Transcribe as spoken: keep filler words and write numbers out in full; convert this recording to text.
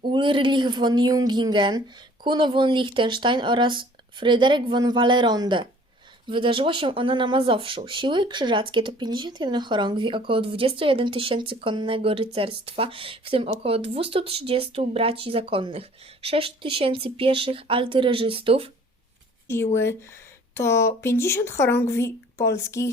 Ulrich von Jungingen, Kuno von Lichtenstein oraz Fryderyk von Wallerode. Wydarzyła się ona na Mazowszu. Siły krzyżackie to pięćdziesiąt jeden chorągwi, około dwudziestu jeden tysięcy konnego rycerstwa, w tym około dwustu trzydziestu braci zakonnych, sześć tysięcy pieszych altyreżystów. Siły to pięćdziesiąt chorągwi polskich.